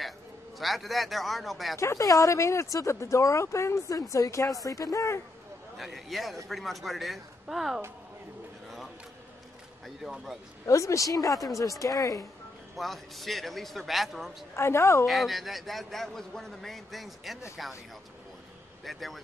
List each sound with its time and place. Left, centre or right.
0.6 s a man's voice: centre
1.8 s speech: left
5.8 s a man's voice: centre
10.7 s speech: left
12.7 s a man's voice: centre
14.5 s a woman's voice: left
15.0 s a man's voice: centre
18.9 s a man's voice: centre